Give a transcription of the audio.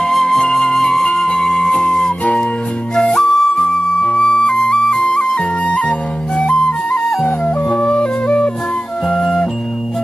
(no speech)